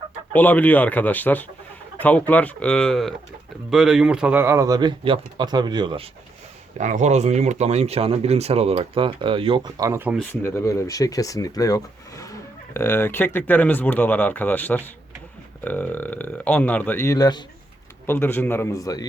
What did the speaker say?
Olabiliyor arkadaşlar. Tavuklar böyle yumurtalar arada bir yapıp atabiliyorlar. Yani horozun yumurtlama imkanı bilimsel olarak da yok. Anatomisinde de böyle bir şey kesinlikle yok. Kekliklerimiz buradalar arkadaşlar. Onlar da iyiler. Bıldırcınlarımız da iyi.